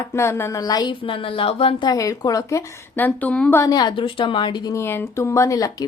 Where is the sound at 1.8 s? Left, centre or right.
Left.